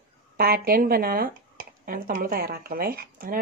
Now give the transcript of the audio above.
Pattern banana ആണ് നമ്മൾ തയ്യാറാക്കുന്നത്.